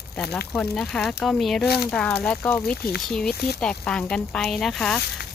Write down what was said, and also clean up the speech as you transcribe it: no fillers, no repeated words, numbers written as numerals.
แต่ละคนนะคะก็มีเรื่องราวและก็วิถีชีวิตที่แตกต่างกันไปนะคะ